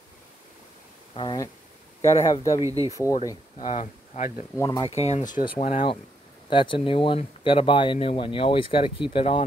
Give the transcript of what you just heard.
All right, gotta have WD-40. One of my cans just went out. That's a new one. Gotta buy a new one. You always gotta keep it on.